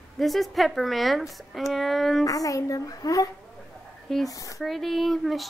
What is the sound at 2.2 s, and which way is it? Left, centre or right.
A child's voice, left.